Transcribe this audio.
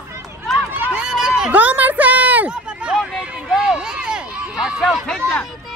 Go, Marcel! Go, Nathan, go! Marcel, take that.